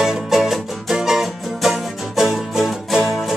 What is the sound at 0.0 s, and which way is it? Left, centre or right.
Music, centre.